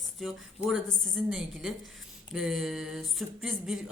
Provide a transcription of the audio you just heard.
İstiyor. Bu arada sizinle ilgili sürpriz bir